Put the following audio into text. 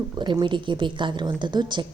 ರೆಮಿಡಿಗೆ ಬೇಕಾಗಿರುವಂಥದ್ದು.